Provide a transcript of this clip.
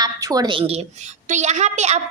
आप छोड़ देंगे। तो यहाँ पे आप।